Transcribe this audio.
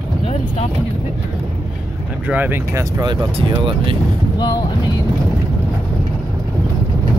Go ahead and stop and get a picture. I'm driving. Cass probably about to yell at me. Well, I mean.